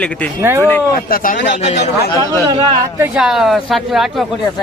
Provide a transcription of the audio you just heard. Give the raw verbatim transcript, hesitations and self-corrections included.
किती? नाही हो. आता चालू झालं. आता सातव्या आठव्या कोटी.